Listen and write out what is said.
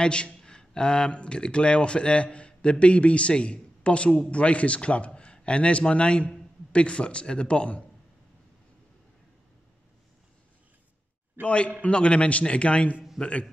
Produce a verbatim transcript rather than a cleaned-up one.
Badge. Um, get the glare off it there. The B B C, Bottle Breakers Club. And there's my name, Bigfoot, at the bottom. Right, I'm not gonna mention it again, but the